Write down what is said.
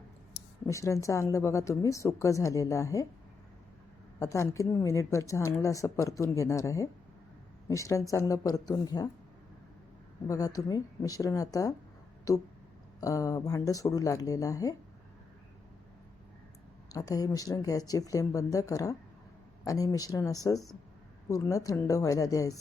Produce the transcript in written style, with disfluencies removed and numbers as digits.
मिश्रण चांगलं बघा तुम्ही सुकं झालेलं आहे. आता आणखीन मी मिनिटभर चांगलं असं परतून घेणार आहे. मिश्रण चांगलं परतून घ्या. बघा तुम्ही, मिश्रण आता तूप भांडं सोडू लागलेलं आहे. आता हे मिश्रण गॅसची फ्लेम बंद करा आणि हे मिश्रण असंच पूर्ण थंड व्हायला द्यायचं.